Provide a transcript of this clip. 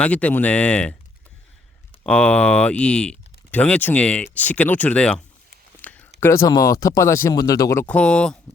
하기 때문에 이 병해충에 쉽게 노출이 돼요. 그래서 뭐 텃밭 하시는 분들도 그렇고.